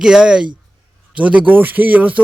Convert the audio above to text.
কি এই যদি গোশ খেয়ে।